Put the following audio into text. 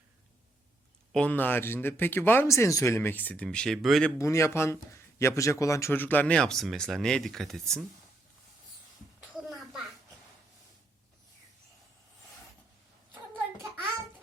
Onun haricinde peki var mı senin söylemek istediğin bir şey? Böyle bunu yapacak olan çocuklar ne yapsın mesela? Neye dikkat etsin? Tuna bak. Tuna.